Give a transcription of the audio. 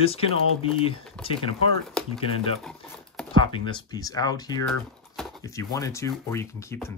This can all be taken apart. You can end up popping this piece out here if you wanted to, or you can keep them